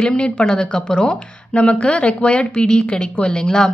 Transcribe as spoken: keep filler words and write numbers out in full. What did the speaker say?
Eliminate பண்ணதுக்கப்புறம் நமக்கு required பிடி கிடைக்கும் இல்லைங்களா?